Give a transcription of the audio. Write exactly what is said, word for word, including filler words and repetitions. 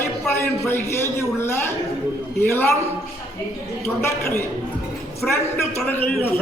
Five point five KG உள்ள இளம் தொடக்கறி, friend தொடக்கறி.